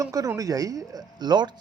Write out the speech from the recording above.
পরিসংখ্যান অনুযায়ী লর্ডস।